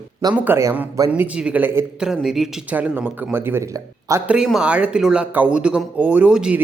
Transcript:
നമുക്കറിയാം, വന്യജീവികളെ എത്ര നിരീക്ഷിച്ചാലും നമുക്ക് മതിവരില്ല. അത്രയും ആഴത്തിലുള്ള കൗതുകം ഓരോ ജീവി.